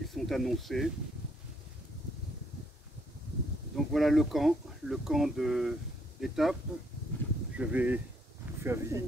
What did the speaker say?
Ils sont annoncés. Donc voilà le camp d'étape. Je vais vous faire visiter.